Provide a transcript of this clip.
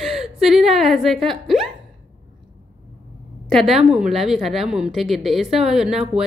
Sirina gaseka. Kadaamu omulabye, kadaamu omutegedde, essaawa yonna akuwa.